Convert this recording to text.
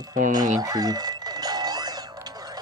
Formally introduced.